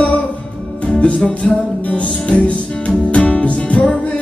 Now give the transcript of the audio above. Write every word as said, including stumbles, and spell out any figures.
There's no time, no space. There's a perfect.